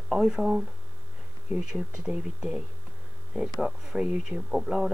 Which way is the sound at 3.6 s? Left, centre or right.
Centre.